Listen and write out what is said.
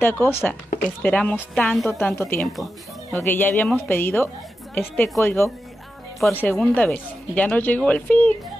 Cosa que esperamos tanto, tanto tiempo. Porque ya habíamos pedido este código por segunda vez. Ya nos llegó al fin.